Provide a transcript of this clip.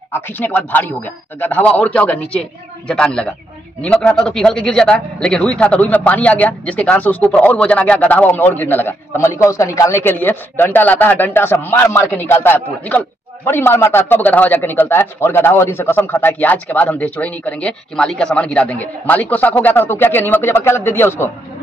और खींचने के बाद भारी हो गया, तो गधावा और क्या हो गया, नीचे जताने लगा। नीमक रहता तो पिघल के गिर जाता है, लेकिन रुई था तो रुई में पानी आ गया, जिसके कारण से उसके ऊपर और वजन आ गया, गधावा में और गिरने लगा। तो मलिकवा उसका निकालने के लिए डंडा लाता है, डंडा से मार मार के निकालता है पूरा, निकल, बड़ी मार मारता है, तब गधावा जाके निकलता है। और गधावा दिन से कसम खाता है कि आज के बाद हम देह चोरी नहीं करेंगे कि मालिक का सामान गिरा देंगे। मालिक को शक हो गया था तो क्या किया, नीमक के जगह क्या दे दिया उसको।